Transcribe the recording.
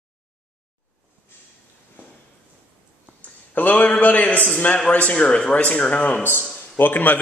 Hello everybody, this is Matt Risinger with Risinger Homes. Welcome to my